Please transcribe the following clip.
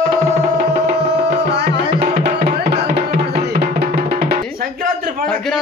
సంక్రాంతి పండుగ.